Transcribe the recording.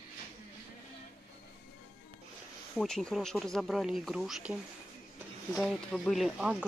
Очень хорошо разобрали игрушки. До этого были огромные.